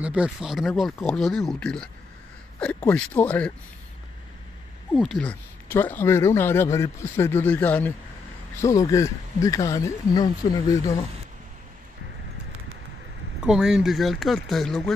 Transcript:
Per farne qualcosa di utile. E questo è utile, cioè avere un'area per il passeggio dei cani, solo che di cani non se ne vedono. Come indica il cartello,